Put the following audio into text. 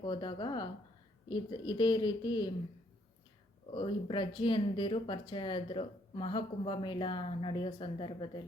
ಹೋದಾಗ ಇದೇ ರೀತಿ ಇಬ್ಬರು ಅಜ್ಜಿಯಂದಿರು ಪರಿಚಯ ಆದರು ಮಹಾಕುಂಭಮೇಳ ನಡೆಯೋ ಸಂದರ್ಭದಲ್ಲಿ.